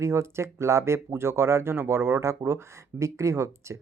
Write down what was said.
হচ্ছে। ক্লাবে পুজো করার জন্য বড় বড় ঠাকুরও বিক্রি হচ্ছে।